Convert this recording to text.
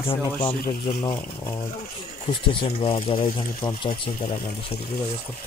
ধরনের পাম্পের জন্য খুঁজতেছেন বা যারা এই ধরনের পাম্প চাচ্ছেন তারা আমাদের সাথে যোগাযোগ করতে।